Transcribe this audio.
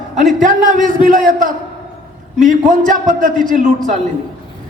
आणि त्यांना वीज बिलं येतात. मी ही कोणत्या पद्धतीची लूट चाललेली?